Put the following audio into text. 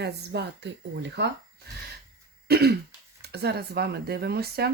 Звати Ольга. Зараз з вами дивимося.